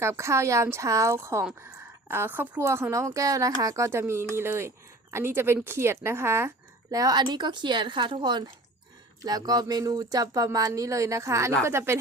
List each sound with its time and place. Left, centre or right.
0.0 s a woman's voice: right
6.9 s speech: right
9.2 s a woman's voice: right